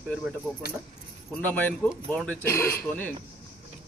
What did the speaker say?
పేరు పెట్టుకోకుండా ఉన్న మైన్కు బౌండరీ చేంజ్ చేసుకొని.